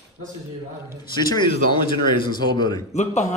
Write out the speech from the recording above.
So you tell me these are the only generators in this whole building? Look behind.